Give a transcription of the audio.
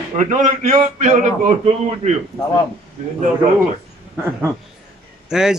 Ödül niye öpmüyorum? Koltuğu uçmuyor. Tamam. Birinci. Evet.